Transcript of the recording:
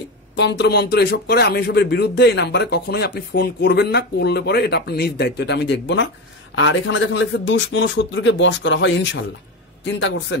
তন্ত্র মন্ত্র এসব করে, আমি এসবের বিরুদ্ধে। এই নাম্বারে কখনোই আপনি ফোন করবেন না, করলে পরে এটা আপনার নিজ দায়িত্ব, এটা আমি দেখবো না। আর এখানে যখন লিখছে দুশ্মন শত্রুকে বশ করা হয় ইনশাল্লাহ, চিন্তা করছেন?